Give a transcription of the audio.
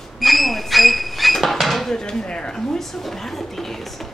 No, it's like folded in there. I'm always so bad at these.